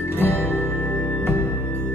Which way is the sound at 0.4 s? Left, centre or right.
Left.